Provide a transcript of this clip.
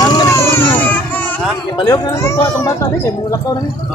Ha? Ipalihok na lang ko itong bata di kay mulakaw na ni.